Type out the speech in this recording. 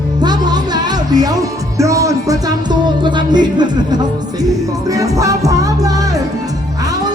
ถ้าพร้อมแล้วเดี๋ยวโดรนประจำตัวประจำที่นะครับ เตรียมความพร้อมเลย เอา